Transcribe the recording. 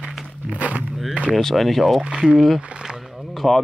Der ist eigentlich auch kühl.